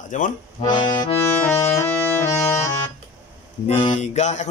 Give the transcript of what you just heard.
যেমন নি গা। এখন।